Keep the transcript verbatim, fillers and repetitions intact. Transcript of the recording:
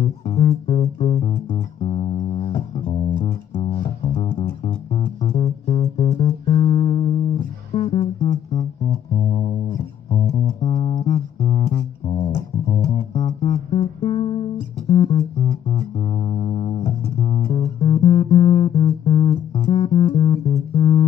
(no speech)